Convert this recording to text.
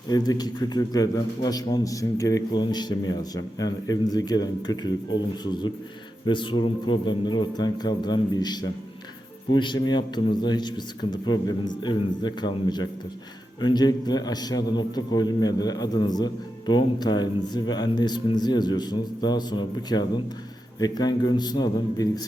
Evdeki kötülüklerden ulaşmanız için gerekli olan işlemi yazacağım. Yani evinize gelen kötülük, olumsuzluk ve sorun problemleri ortadan kaldıran bir işlem. Bu işlemi yaptığımızda hiçbir sıkıntı probleminiz evinizde kalmayacaktır. Öncelikle aşağıda nokta koyduğum yerlere adınızı, doğum tarihinizi ve anne isminizi yazıyorsunuz. Daha sonra bu kağıdın ekran görüntüsünü alın. Bilgisayar